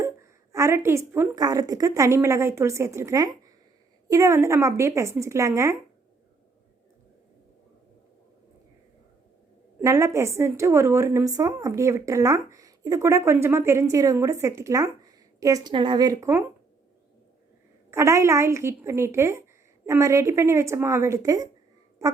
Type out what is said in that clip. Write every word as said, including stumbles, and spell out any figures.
அரை டீஸ்பூன் காரத்துக்கு தனி மிளகாய் தூள் சேர்த்துருக்குறேன். இதை வந்து நம்ம அப்படியே பிசைஞ்சிக்கலாங்க. நல்லா பிசைஞ்சிட்டு ஒரு ஒரு நிமிஷம் அப்படியே விட்டுறலாம். இது கூட கொஞ்சமாக பெருஞ்சீரகம் கூட சேர்த்துக்கலாம், டேஸ்ட் நல்லாவே இருக்கும். கடாயில் ஆயில் ஹீட் பண்ணிவிட்டு நம்ம ரெடி பண்ணி வச்ச மாவு எடுத்து.